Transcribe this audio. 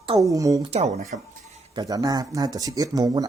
9 โมงเจ๊านะครับ ก็จะน่าจะ 11 โมงปู้นนะ